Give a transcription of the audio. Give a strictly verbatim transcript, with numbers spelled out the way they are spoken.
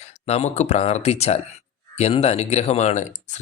നമുക്ക് പ്രാർത്ഥിച്ചാൽ എന്തനുഗ്രഹമാണ്.